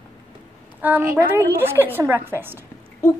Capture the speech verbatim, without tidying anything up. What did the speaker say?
Um, brother, you just get some breakfast.